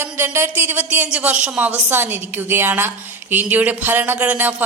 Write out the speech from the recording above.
2025 വർഷം അവസാനിക്കുകയാണ്. ഇന്ത്യയുടെ ഭരണഘടന.